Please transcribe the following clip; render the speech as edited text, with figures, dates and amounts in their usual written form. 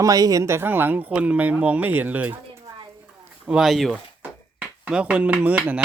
ทำไมเห็นแต่ข้างหลังคนทำไมมองไม่เห็นเลย เอาเรียนวายเรียนวาย วายอยู่ เมื่อคนมันมืดน่ะนะ